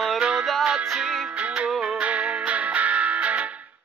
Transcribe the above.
Rodáci.